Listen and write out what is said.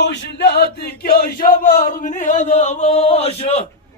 وشلاتك يا شبار من هذا باشا.